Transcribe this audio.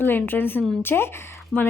Entrance నుంచే మన.